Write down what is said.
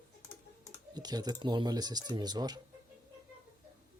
2 adet normal SSD'miz var.